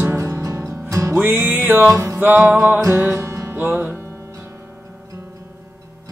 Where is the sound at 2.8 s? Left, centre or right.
Right.